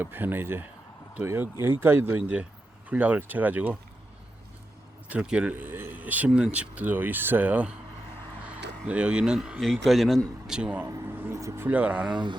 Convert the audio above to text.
옆에는 이제 또 여기까지도 이제 풀약을 쳐가지고 들깨를 심는 집도 있어요. 여기까지는 지금 이렇게 풀약을 안 하는.